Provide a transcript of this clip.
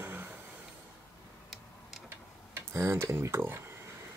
And in we go.